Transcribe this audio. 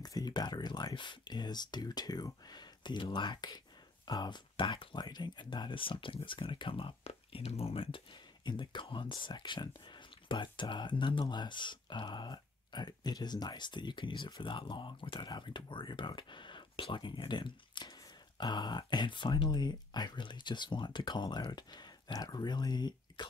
The battery life is due to the lack of backlighting, and that is something that's going to come up in a moment in the cons section. But nonetheless, it is nice that you can use it for that long without having to worry about plugging it in. And finally, I really just want to call out that really